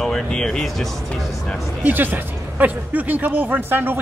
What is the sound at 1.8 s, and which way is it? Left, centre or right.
Speech, right.